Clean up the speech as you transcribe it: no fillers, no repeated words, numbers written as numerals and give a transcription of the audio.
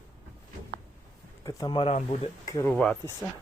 Катамаран буде керуватися.